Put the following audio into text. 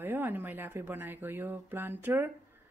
भयो। अनि मैले आफै बनाएको यो प्लान्टर।